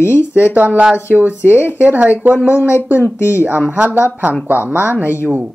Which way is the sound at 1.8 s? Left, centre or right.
Right.